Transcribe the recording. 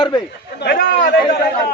পারবে।